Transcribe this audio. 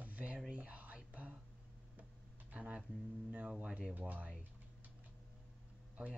Very hyper, and I have no idea why. Oh yeah.